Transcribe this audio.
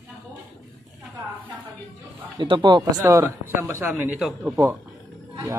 Ito po, Pastor. Saan ba sa amin ito? Opo.